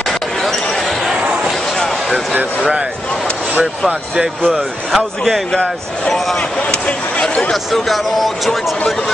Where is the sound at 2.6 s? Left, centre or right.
Right.